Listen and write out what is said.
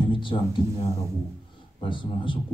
재밌지 않겠냐라고 말씀을 하셨고.